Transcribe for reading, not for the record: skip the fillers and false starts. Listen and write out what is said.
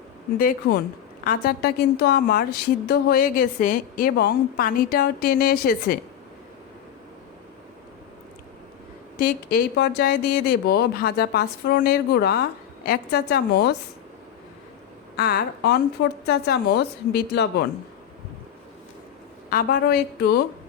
দেখুন, আচারটা কিন্তু আমার সিদ্ধ হয়ে গেছে এবং পানিটাও টেনে এসেছে। ঠিক এই পর্যায়ে দিয়ে দেব ভাজা পাঁচফোড়নের গুঁড়া 1 চা চামচ আর 1/4 চা চামচ বিট লবণ। আবারও একটু